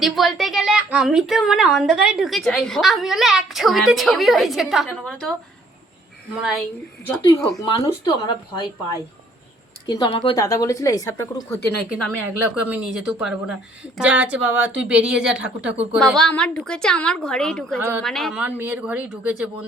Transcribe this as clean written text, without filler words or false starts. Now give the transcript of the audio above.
বলতে গেলে আমি তো মানে অন্ধকারে ঢুকেছি, যাই হোক। আমি হলে এক ছবিতে ছবি হয়ে যেতাম। কেন বলো তো, মনে হয় যতই হোক মানুষ তো আমরা ভয় পাই, কিন্তু আমাকে ওই দাদা বলেছিল এই সাপটা কোনো ক্ষতি নয়, কিন্তু আমি একলা ওকে আমি নিয়ে যেতেও পারবো না। যা আছে বাবা তুই বেরিয়ে যা ঠাকুর ঠাকুর করে। বাবা আমার ঢুকেছে, আমার ঘরেই ঢুকেছে, মানে আমার মেয়ের ঘরেই ঢুকেছে।